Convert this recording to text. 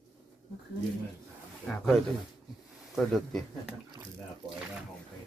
เมื่อคืน 5,000 ค่อยดึก ค่อยดึกดิ หน้าปล่อยหน้าห้องไป